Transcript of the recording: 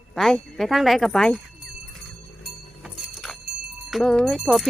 ไป ไปทางใดก็ไป เบ้ย พอ